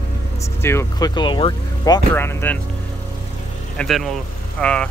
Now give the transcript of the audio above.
Let's do a quick little walk around, and then we'll